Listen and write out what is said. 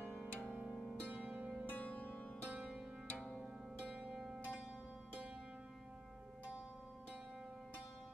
(no speech)